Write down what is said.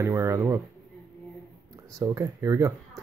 Anywhere around the world. So, okay, here we go.